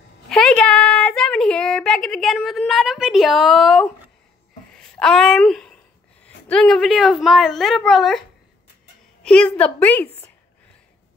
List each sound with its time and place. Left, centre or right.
0.3 s a sound: centre
6.2 s a woman's voice: centre
9.2 s a woman's voice: centre